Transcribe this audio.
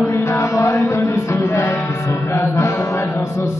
Me namora, então descoberto. Sou casado, mas não sou.